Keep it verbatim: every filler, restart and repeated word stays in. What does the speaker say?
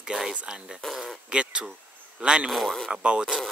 Guys and get to learn more about.